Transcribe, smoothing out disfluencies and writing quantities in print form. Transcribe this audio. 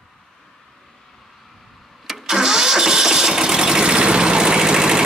(no speech)